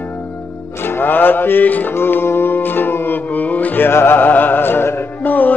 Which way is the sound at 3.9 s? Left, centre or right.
Left.